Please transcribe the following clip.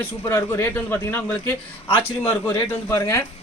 சூப்பராக இருக்கும். ரேட் வந்து பார்த்தீங்கன்னா உங்களுக்கு ஆச்சரியமாக இருக்கும். ரேட் வந்து பாருங்கள்.